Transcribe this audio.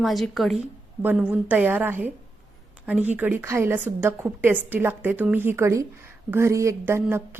माझी कढी बनवून तयार आहे आणि ही कढी खायलासुद्धा खूप टेस्टी लागते. तुम्ही ही कढी घरी एकदा नक्की.